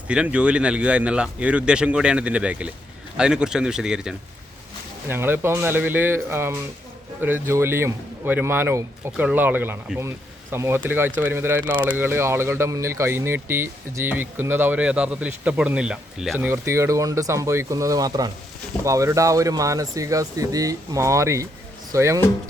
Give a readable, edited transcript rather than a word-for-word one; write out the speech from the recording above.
സ്ഥിരം ജോലി നൽകുക എന്നുള്ള ഈ ഒരു ഉദ്ദേശം കൂടിയാണ് ഇതിന്റെ ബാക്കിൽ. അതിനെക്കുറിച്ചൊന്ന് വിശദീകരിച്ചാണ്. ഞങ്ങളിപ്പം നിലവിൽ ഒരു ജോലിയും വരുമാനവും ഒക്കെ ഉള്ള ആളുകളാണ്. അപ്പം സമൂഹത്തിൽ കാഴ്ച പരിമിതരായിട്ടുള്ള ആളുകൾ ആളുകളുടെ മുന്നിൽ കൈനീട്ടി ജീവിക്കുന്നത് അവർ യഥാർത്ഥത്തിൽ ഇഷ്ടപ്പെടുന്നില്ല. പക്ഷെ നിവൃത്തികേട് കൊണ്ട് സംഭവിക്കുന്നത് മാത്രമാണ്. അപ്പോൾ അവരുടെ ആ ഒരു മാനസിക സ്ഥിതി മാറി സ്വയം